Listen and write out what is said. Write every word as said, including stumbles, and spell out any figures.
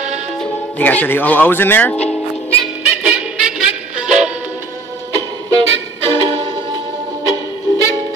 You guys hear the O O's in there?